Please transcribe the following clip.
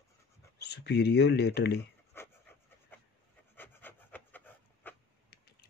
Superior laterally.